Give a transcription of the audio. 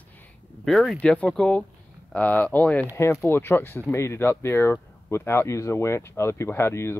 Very difficult. Only a handful of trucks has made it up there without using a winch. Other people had to use a